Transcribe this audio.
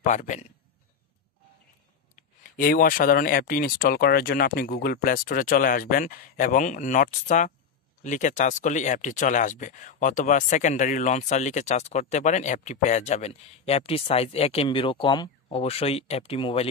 পারবেন। এই অসাধারণ অ্যাপটি ইনস্টল করার জন্য আপনি গুগল প্লে স্টোরে চলে আসবেন এবং নটসা লিখে চার্জ করলে অ্যাপটি চলে আসবে, অথবা সেকেন্ডারি লঞ্চার লিখে চার্জ করতে পারেন, অ্যাপটি পেয়ে যাবেন। অ্যাপটির সাইজ 1 MB-রও কম। অবশ্যই অ্যাপটি মোবাইলে।